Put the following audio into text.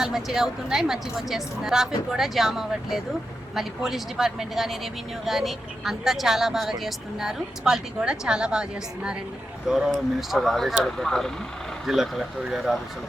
మంచిగా అవుతున్నాయి, మంచిగా వచ్చేస్తున్నారు. ట్రాఫిక్ కూడా జామ్ అవ్వట్లేదు. మళ్ళీ పోలీస్ డిపార్ట్మెంట్ కానీ రెవెన్యూ కానీ అంతా చాలా బాగా చేస్తున్నారు. మున్సిపాలిటీ కూడా చాలా బాగా చేస్తున్నారండి. గౌరవ మినిస్టర్ ఆదేశాల ప్రకారం, జిల్లా కలెక్టర్ గారి ఆదేశాల.